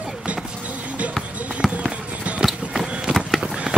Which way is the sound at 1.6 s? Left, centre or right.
Centre.